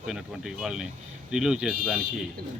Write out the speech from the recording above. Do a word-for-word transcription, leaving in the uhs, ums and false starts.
పోయినటువంటి వాళ్ళని రిలీవ్ చేసేదానికి.